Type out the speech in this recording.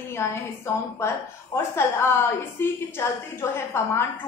नहीं आए हैं इस सॉन्ग पर। और इसी के चलते जो है फमान।